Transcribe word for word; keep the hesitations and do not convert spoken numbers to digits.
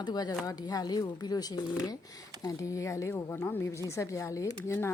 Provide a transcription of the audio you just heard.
သူကကျတော့ဒီဟာလေးကိုပြီးလို့ရှိရင်ဒီဟာလေးကိုပေါ့နော်မေပကြီးဆက်ပြာလေးမျက်နှာ။